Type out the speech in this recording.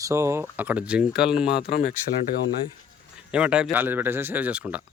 So అక్కడ జింకలు మాత్రం ఎక్సలెంట్గా ఉన్నాయి. ఏమో టైప్ కాలేజ్ పెట్టేసి సేవ్ చేసుకుంటా.